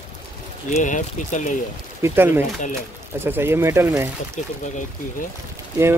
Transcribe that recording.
ये है पीतल है, ये पीतल में। मेटल है। अच्छा, ये मेटल में है। 25 रुपये का एक पीस है। ये।